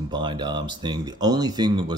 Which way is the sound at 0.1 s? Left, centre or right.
Centre.